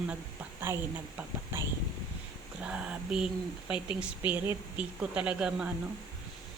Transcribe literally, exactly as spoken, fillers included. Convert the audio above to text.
Nagpatay, nagpapatay. Grabing fighting spirit. Di ko talaga maano.